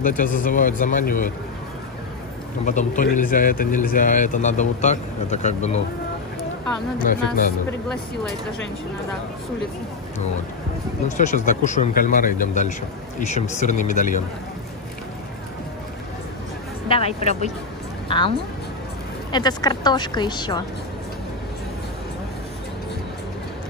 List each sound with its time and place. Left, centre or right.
0.0 s speech: left
2.6 s speech: left
7.0 s speech: left
11.1 s speech: left
16.9 s a woman's voice: centre
19.3 s a woman's voice: centre